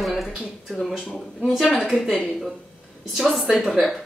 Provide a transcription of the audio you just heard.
Какие, ты думаешь, могут быть? Не термины, а критерии. Вот. Из чего состоит рэп?